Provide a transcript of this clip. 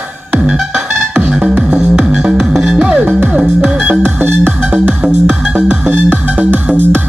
Hey!